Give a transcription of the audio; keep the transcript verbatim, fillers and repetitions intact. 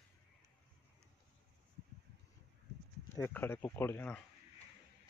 एक खड़े कुकड़ जना।